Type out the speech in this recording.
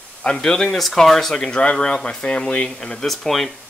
I'm building this car so I can drive around with my family, and at this point,